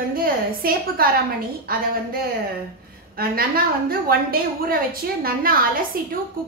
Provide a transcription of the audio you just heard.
வந்து சேப்பு காராமணி, அதை வந்து நன்னா வந்து 1 டே ஊற வச்சு நன்னா அலசிட்டு.